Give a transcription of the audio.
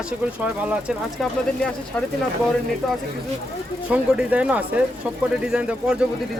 আশা করি সবাই ভালো আছেন। আজকে আপনাদের নিয়ে আসি 3.5 হাত বহরের নেটও আছে, কিছু শঙ্কর ডিজাইনও আছে। সবকটা ডিজাইন পর্যাপতি ডিজাইন।